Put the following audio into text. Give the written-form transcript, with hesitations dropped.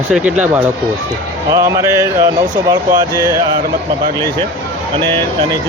આશરે કેટલા બાળકો હશે? અમારે 900 બાળકો આજે આ રમતમાં ભાગ લે છે અને